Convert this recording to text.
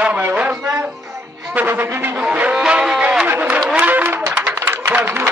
Самое важное, чтобы закрепить успех в плане, конечно же, нужен.